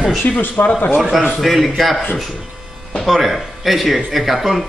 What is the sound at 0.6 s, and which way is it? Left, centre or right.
Speech, left.